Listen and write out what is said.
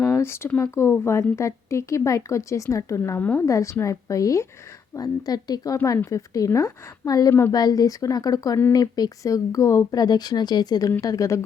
Almost మాకు 1:30కి బయటకు వచ్చేసినట్టున్నాము దర్శనం అయిపోయి. 1:30కి 1:15. మళ్ళీ మొబైల్ తీసుకుని అక్కడ కొన్ని పిక్స్, గో ప్రదక్షిణ చేసేది ఉంటుంది కదా.